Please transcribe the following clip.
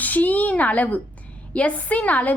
ஷீயின் அளவு, எஸ்ஸின் அளவு.